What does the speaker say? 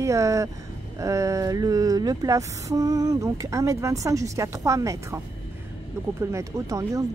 Le plafond, donc 1,25 m jusqu'à 3 mètres. Donc on peut le mettre autant